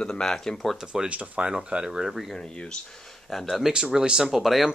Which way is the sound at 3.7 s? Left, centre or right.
Centre.